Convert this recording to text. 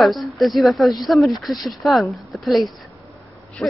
There's UFOs. Somebody should phone the police.